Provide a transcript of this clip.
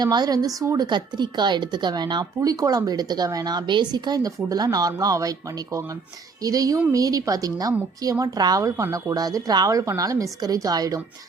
இந்த மாதிரி வந்து சூடு கத்திரிக்காய் எடுத்துக்க வேணாம், புளிக்குழம்பு எடுத்துக்க வேணாம். பேசிக்காக இந்த ஃபுட்டெல்லாம் நார்மலாக அவாய்ட் பண்ணிக்கோங்க. இதையும் மீறி பார்த்திங்கன்னா முக்கியமாக ட்ராவல் பண்ணக்கூடாது. ட்ராவல் பண்ணாலும் மிஸ்கரேஜ் ஆகிடும்.